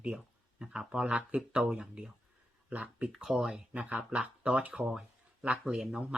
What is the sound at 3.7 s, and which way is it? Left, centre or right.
Speech, right.